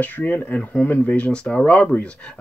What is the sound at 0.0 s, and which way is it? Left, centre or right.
Speech, left.